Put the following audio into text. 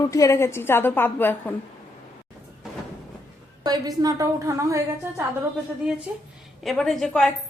উঠিয়ে রেখেছি, চাদর পাতবো এখন। এই বিছানাটাও উঠানো হয়ে গেছে, চাদরও পেতে দিয়েছি। এবারে যে কয়েকটা।